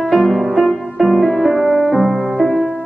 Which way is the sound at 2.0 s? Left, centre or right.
Left.